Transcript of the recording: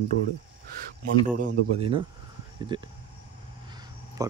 மண் ரோடு வந்து பார்த்திங்கன்னா இது.